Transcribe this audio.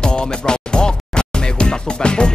Me provoca, me gusta su perfume.